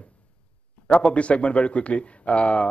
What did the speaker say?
Wrap up this segment very quickly.